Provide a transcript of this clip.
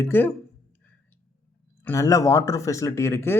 இருக்குது. நல்ல water facility இருக்குது.